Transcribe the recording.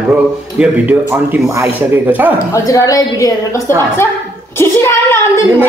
हाम्रो यो भिडियो अन्तिम आइसकेको छ। हजुरहरूलाई भिडियो हेरेर कस्तो लाग्छ?